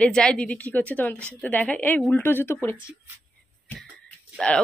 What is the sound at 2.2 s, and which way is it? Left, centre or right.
Speech, left.